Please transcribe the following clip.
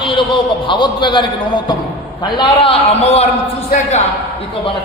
ఒక భావోద్వేగానికి లోనవుతాం. కళ్ళారా అమ్మవారిని చూశాక ఇక మన